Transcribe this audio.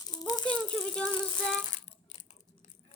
Bugünkü videomuzda.